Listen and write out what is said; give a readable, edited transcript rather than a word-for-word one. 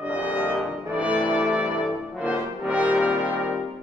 (no speech)